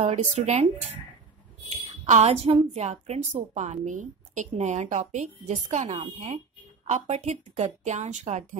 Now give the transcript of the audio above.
Third student, आज हम व्याकरण सोपान में एक नया टॉपिक जिसका नाम है अपठित गद्यांश का अध्ययन।